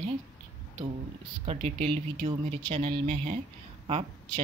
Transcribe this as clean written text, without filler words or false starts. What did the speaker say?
हैं। तो इसका डिटेल वीडियो मेरे चैनल में है, आप चेक।